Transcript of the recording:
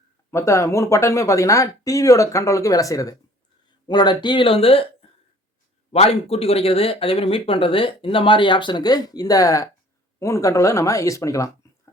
மொத்தம் 3 பட்டனுமே பார்த்தீங்கன்னா டிவியோட கண்ட்ரோலுக்கு வேலை செய்கிறது. உங்களோட டிவியில் வந்து வால்யூம் கூட்டி குறைக்கிறது, அதே மாதிரி மியூட் பண்ணுறது, இந்த மாதிரி ஆப்ஷனுக்கு இந்த 3 கண்ட்ரோலை நம்ம யூஸ் பண்ணிக்கலாம்.